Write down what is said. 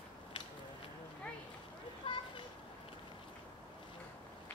Hurry.